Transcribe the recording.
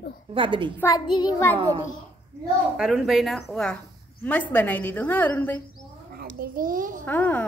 વાદળી. વાદળી, વાદળી. અરુણભાઈના, વાહ, મસ્ત બનાવી દીધું. હા અરુણભાઈ. વાદળી. હા.